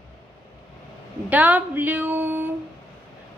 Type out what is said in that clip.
W.